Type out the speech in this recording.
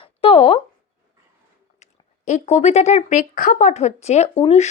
তো এই কবিতাটার প্রেক্ষাপট হচ্ছে 1900।